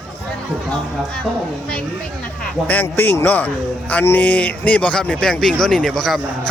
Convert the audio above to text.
ถูกต้องครับต้องบอกอย่างนี้ แป้งปิ้งนะคะ แป้งปิ้งเนาะอันนี้นี่บ่ครับนี่แป้งปิ้งตัวนี้นี่บ่ครับ